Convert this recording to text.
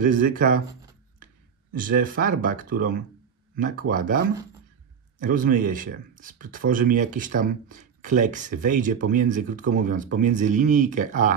Ryzyka, że farba, którą nakładam, rozmyje się, stworzy mi jakieś tam kleksy, wejdzie pomiędzy, krótko mówiąc, pomiędzy linijkę a